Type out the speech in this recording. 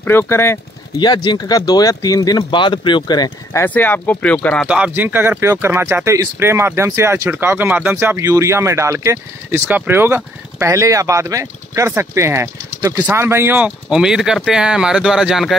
प्रयोग करें या जिंक का 2 या 3 दिन बाद प्रयोग करें, ऐसे आपको प्रयोग करना। तो आप जिंक अगर प्रयोग करना चाहते हो स्प्रे माध्यम से या छिड़काव के माध्यम से आप यूरिया में डाल के इसका प्रयोग पहले या बाद में कर सकते हैं। तो किसान भाइयों, उम्मीद करते हैं हमारे द्वारा जानकारी।